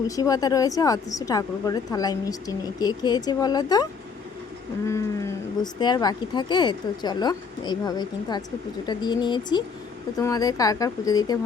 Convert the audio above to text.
তুলসী পাতা রয়েছে, অথচ ঠাকুর ঘরের থালায় মিষ্টি নেই। কে খেয়েছে বলো তো? বুঝতে আর বাকি থাকে? তো চলো, এইভাবে কিন্তু আজকে পুজোটা দিয়ে নিয়েছি। তো তোমাদের কার কার পুজো দিতে